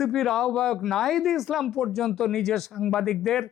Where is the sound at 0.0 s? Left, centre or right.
Centre.